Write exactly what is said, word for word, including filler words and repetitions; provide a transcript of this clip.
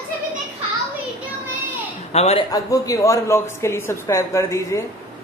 हमारे अग्गू की और व्लॉग्स के लिए सब्सक्राइब कर दीजिए।